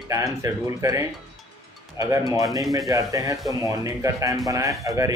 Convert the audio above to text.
Time schedule करें। अगर morning में जाते हैं तो मॉर्निंग का टाइम बनाएं, अगर।